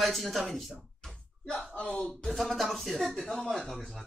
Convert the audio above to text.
一のために来たの？いや、たまたま来てた。来てって頼まれたわけじゃなく。